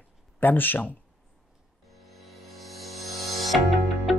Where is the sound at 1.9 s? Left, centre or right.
Centre.